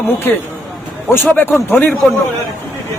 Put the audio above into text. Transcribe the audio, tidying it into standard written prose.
মুখে, ওইসব এখন ধনির পণ্য।